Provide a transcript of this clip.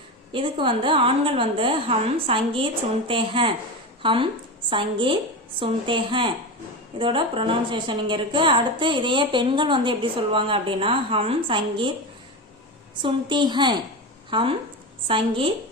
இதுக்கு வந்து ஆண்கள் வந்து ஹம் சங்கீத் சுன்தே ஹை, ஹம் சங்கீத் சுன்தே ஹை. இதோட ப்ரொனவுன்சியேஷன் இங்கே இருக்குது. அடுத்து இதையே பெண்கள் வந்து எப்படி சொல்லுவாங்க அப்படின்னா ஹம் சங்கீத் சுன்தி ஹை, ஹம் சங்கீத்.